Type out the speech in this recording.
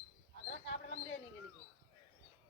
அதெல்லாம் சாப்பிடலாம் முடியாது நீங்கள் இன்னைக்கு.